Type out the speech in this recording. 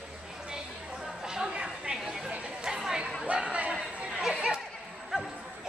Wow.